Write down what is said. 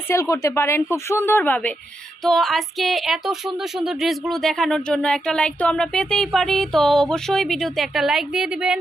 Sell করতে পারেন খুব সুন্দরভাবে। তো আজকে এত সুন্দর সুন্দর ড্রেসগুলো দেখানোর জন্য একটা লাইক তো আমরা পেতেই পারি। তো অবশ্যই ভিডিওতে একটা লাইক দিয়ে দিবেন।